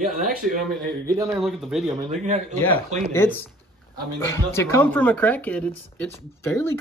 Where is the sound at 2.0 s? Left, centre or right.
Right.